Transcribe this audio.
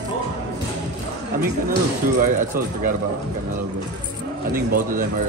I mean, Canelo too. I totally forgot about Canelo, but I think both of them are.